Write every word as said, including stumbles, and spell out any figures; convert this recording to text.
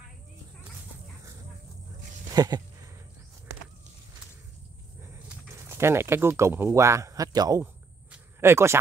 Cái này cái cuối cùng hôm qua hết chỗ. Ê có sập.